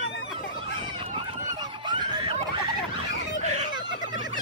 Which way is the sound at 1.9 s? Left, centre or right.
Centre.